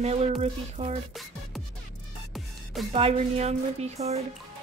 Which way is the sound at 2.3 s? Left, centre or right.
Centre.